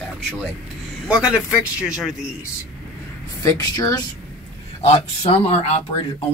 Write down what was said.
Actually. What kind of fixtures are these? Fixtures? Some are operated only.